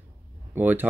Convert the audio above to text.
Well, it